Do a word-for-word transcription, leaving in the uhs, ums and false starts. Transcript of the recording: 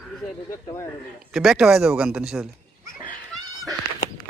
ব্যাগটা বাইরে যাবো কান্তে নিচে।